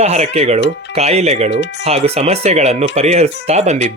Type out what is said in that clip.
ಹರಕೆಗಳು, ಕಾಯಿಲೆಗಳು ಹಾಗೂ ಸಮಸ್ಯೆಗಳನ್ನು ಪರಿಹರಿಸುತ್ತಾ ಬಂದಿದ್ದಾರೆ.